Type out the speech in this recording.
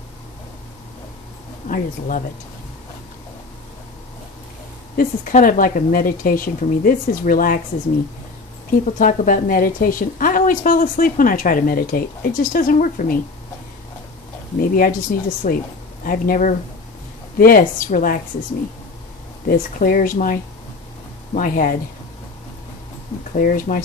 I just love it. This is kind of like a meditation for me. This relaxes me. People talk about meditation. I always fall asleep when I try to meditate. It just doesn't work for me. Maybe I just need to sleep. This relaxes me. This clears my head. It clears my